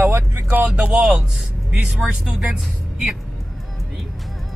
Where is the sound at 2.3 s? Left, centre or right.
Right.